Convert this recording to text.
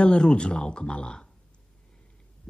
Rudzu lauka malā.